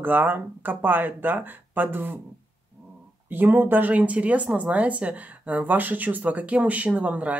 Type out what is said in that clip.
Копает, да, ему даже интересно, знаете, ваши чувства, какие мужчины вам нравятся.